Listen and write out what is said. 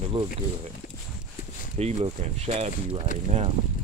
To look good. He looking shabby right now.